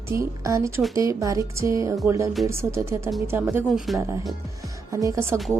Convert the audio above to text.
आणि छोटे बारीक जे गोल्डन बीड्स होते ते आता मी त्यामध्ये गुंफणार आहेत आणि एक असा गोल.